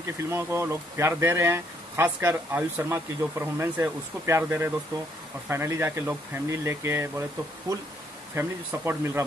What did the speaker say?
की फिल्मों को लोग प्यार दे रहे हैं, खासकर आयुष शर्मा की जो परफॉर्मेंस है उसको प्यार दे रहे हैं दोस्तों। और फाइनली जाके लोग फैमिली लेके बोले तो full family support मिल रहा।